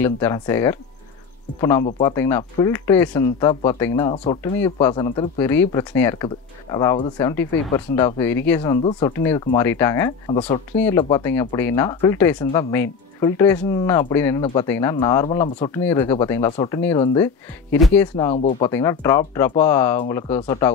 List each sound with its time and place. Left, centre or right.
0.0 s speech: centre
4.1 s speech: centre
10.7 s speech: centre
18.3 s speech: left
18.7 s speech: centre